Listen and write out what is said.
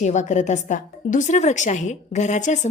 सेवा करत असता. दुसरं वृक्ष आहे घराच्या.